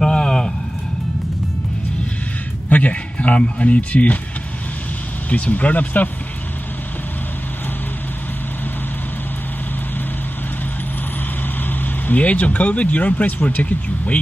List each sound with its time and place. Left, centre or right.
0.0 s vehicle: centre
2.7 s speech: left
5.3 s speech: left
11.8 s speech: left